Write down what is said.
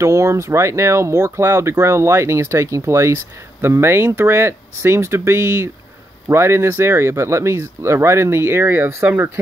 Storms. Right now, more cloud to ground lightning is taking place. The main threat seems to be right in this area, but let me, right in the area of Sumner.